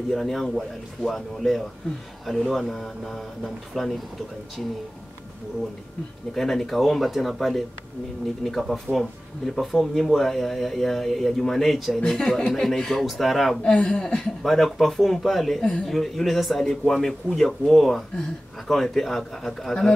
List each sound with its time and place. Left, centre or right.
0.1 s speech: centre
6.3 s speech: centre
13.6 s speech: centre
14.4 s speech: centre